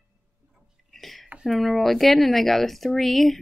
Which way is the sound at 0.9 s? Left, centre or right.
Centre.